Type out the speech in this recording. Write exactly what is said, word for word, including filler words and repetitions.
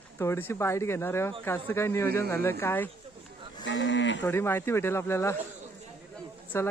थोडीशी बाईट घेणार आहे. कसं काय नियोजन झालं काय, थोडी माहिती भेटेल आपल्याला. चला.